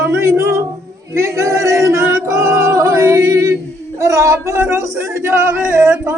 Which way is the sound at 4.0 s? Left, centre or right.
Right.